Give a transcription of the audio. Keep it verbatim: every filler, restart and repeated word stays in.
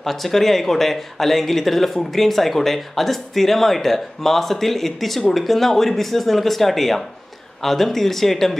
പച്ചക്കറി ആയിക്കോട്ടെ, അല്ലെങ്കിൽ ഇത്തരത്തിലുള്ള ഫുഡ് ഗ്രെയിൻസ് ആയിക്കോട്ടെ, അത് സ്ഥിരമായിട്ട് മാസത്തിൽ എത്തിച്ചു കൊടുക്കുന്ന ഒരു ബിസിനസ് നിങ്ങൾക്ക് സ്റ്റാർട്ട് ചെയ്യാം. അതും തീർച്ചയായിട്ടും.